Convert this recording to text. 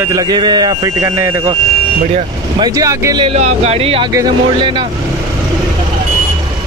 लगे हुए हैं फिट करने हैं, देखो बढ़िया। भाई जी आगे ले लो आप गाड़ी, आगे से मोड़ लेना।